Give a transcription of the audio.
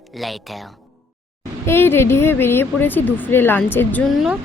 Later. এই ready হয়ে বেরিয়ে পড়েছি দুপুরে লাঞ্চের জন্য।